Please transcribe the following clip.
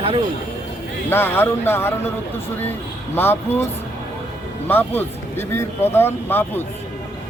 হারুন না, হারুন না, হারুনের উত্তরসূরি মাহফুজ, মাহফুজ ডিবির প্রধান মাহফুজ।